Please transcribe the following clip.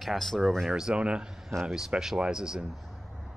Kassler over in Arizona, who specializes in